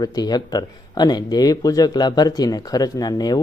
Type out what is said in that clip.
પ્રતિ હેક્ટર અને દેવી પૂજક લાભાર્થીને ખર્ચના 90.